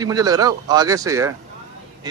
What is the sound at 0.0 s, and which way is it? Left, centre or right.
A man's voice, centre.